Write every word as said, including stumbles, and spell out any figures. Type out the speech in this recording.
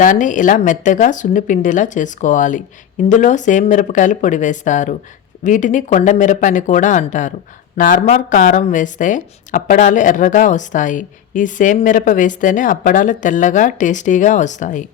దాన్ని ఇలా మెత్తగా సున్నిపిండిలా చేసుకోవాలి. ఇందులో సేమ్ మిరపకాయలు పొడి వేస్తారు. వీటిని కొండ మిరప అని కూడా అంటారు. నార్మల్ కారం వేస్తే అప్పడాలు ఎర్రగా వస్తాయి. ఈ సేమ్ మిరప వేస్తేనే అప్పడాలు తెల్లగా టేస్టీగా వస్తాయి.